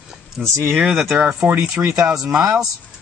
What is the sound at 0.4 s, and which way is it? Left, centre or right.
Speech, centre.